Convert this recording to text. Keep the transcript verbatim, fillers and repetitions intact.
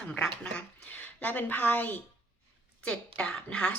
สำรับนะคะ และเป็นไพ่ เจ็ดดาบนะคะ